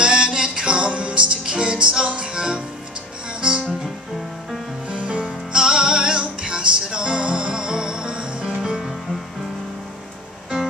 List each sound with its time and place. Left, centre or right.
0.0 s music: right
4.8 s music: right